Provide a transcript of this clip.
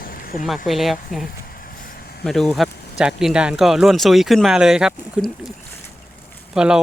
ผมหมักไว้แล้วนะ มาดูครับจากดินดานก็ร่วนซุยขึ้นมาเลยครับขึ้น พอเรา